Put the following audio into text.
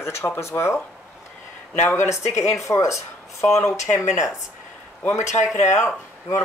The top as well. Now we're going to stick it in for its final 10 minutes. When we take it out, you want to